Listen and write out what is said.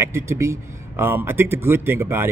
it to be. I think the good thing about